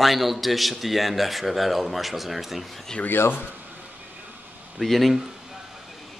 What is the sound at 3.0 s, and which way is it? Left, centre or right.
Speech, left.